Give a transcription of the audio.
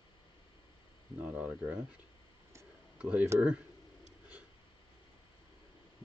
Not autographed. Gleyber.